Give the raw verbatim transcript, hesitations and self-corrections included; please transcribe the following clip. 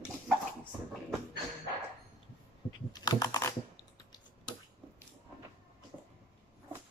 Keeps the game.